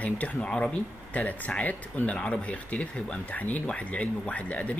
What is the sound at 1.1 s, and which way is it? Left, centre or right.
Speech, left.